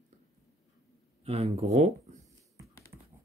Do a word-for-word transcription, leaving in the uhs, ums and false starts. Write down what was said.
Un gros.